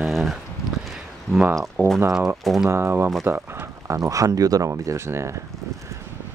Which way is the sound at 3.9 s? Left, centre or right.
Right.